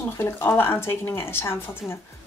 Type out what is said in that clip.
Zondag wil ik alle aantekeningen en samenvattingen.